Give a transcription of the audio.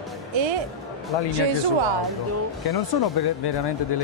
E la linea Gesualdo, che non sono veramente delle